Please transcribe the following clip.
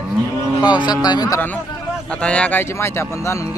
पाहू शकताय मित्रांनो, आता ह्या गायची माहिती आपण जाणून घेऊ.